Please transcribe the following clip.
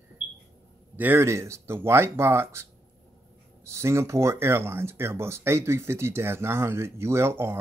There it is, the white box Singapore Airlines Airbus A350-900 ULR.